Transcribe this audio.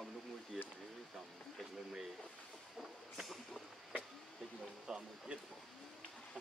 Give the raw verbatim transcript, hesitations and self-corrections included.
មនុស្សមួយទៀតនេះចំតិចមើលមេតិចមើលសមួយទៀត។